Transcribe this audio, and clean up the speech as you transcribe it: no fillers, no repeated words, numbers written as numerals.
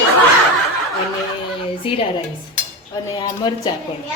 અને જીરા રાઈસ અને આ મરચાં પણ.